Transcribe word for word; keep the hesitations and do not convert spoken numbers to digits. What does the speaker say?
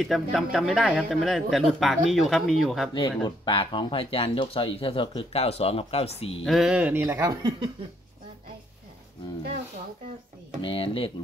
จำจำจำไม่ได้ครับจำไม่ได้แต่หลุดปากมีอยู่ครับมีอยู่ครับ เลขหลุดปากของพระอาจารย์ยกเสาอีกเท่าคือเก้าสองกับเก้าสี่ เออนี่แหละครับ วัดไอ้ไข่ อืม เก้าสองเก้าสี่ แมนเลข